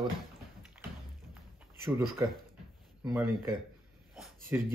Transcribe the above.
Вот чудушка маленькая.